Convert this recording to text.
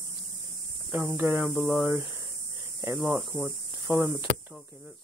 Go down below and follow my TikTok and